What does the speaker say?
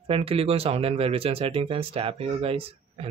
Friend, click on sound and vibration setting, friends, tap here guys. And